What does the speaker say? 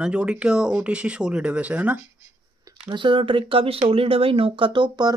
जोड़ी का OTC solid है वैसे, है ना। वैसे तो ट्रिक का भी सॉलिड है भाई नोक का तो, पर।